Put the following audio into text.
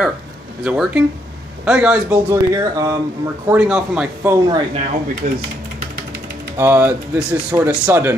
Is it working? Hi guys, Buildzoid here. I'm recording off of my phone right now because this is sort of sudden.